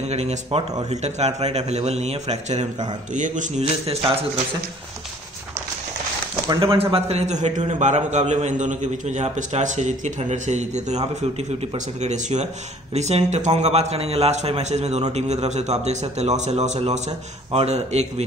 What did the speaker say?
करेंगे स्पॉट, और Hilton Cartwright available नहीं है, फ्रैक्चर है उनका हाथ। तो ये कुछ न्यूज़ेस थे स्टार्स की तरफ से। पंटर पॉइंट से बात करेंगे तो head to head में 12 मुकाबले में इन दोनों के बीच में, जहाँ पे स्टार्स 6 जीती है, थंडर 6 जीती है, तो यहाँ पे 50-50% का रेशियो है। रिसेंट फॉर्म का बात करेंगे लास्ट 5 मैचेस में दोनों टीम की तरफ से, तो आप देख सकते हैं लॉस है, लॉस है, लॉस है और एक विन।